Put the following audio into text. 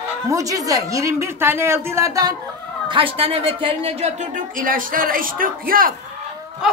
Mucize 21 tane eldilerden kaç tane veteriner götürdük, ilaçlar içtik, yok. O